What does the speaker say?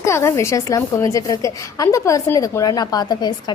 விஷஸ்லாம் குவிஞ்சிட்டு இருக்கு. அந்த பர்சன் இதுக்கு முன்னாடி நான் பார்த்த ஃபேஸ்.